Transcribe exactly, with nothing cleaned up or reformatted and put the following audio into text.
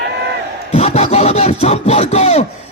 খাতা কলমের সম্পর্ক।